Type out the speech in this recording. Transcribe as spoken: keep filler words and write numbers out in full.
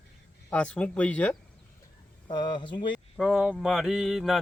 હસમુખભાઈ છે. અ, હસમુખભાઈ. તો મારી.